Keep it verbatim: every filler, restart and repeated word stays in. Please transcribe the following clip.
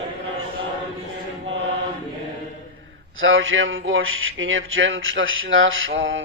Za oziębłość i niewdzięczność naszą.